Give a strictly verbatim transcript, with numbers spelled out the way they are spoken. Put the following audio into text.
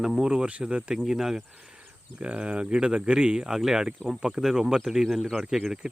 ಮೂರು ವರ್ಷದ ತೆಂಗಿನ ಗ- ಗಿಡದ ಗರಿ ಆಗಲೇ ಅಡಿಕೆ ಪಕ್ಕದಲ್ಲಿ ಒಂಬತ್ತು ಅಡಿನಲ್ಲಿರೋ ಅಡಿಕೆ ಗಿಡಕ್ಕೆ.